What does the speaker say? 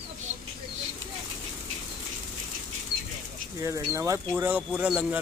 ये देखना भाई पूरा का पूरा लंगर।